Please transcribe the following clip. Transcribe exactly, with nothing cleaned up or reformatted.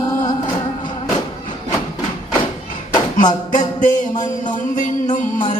മക്കത്തെ മണ്ണും വിണ്ണും.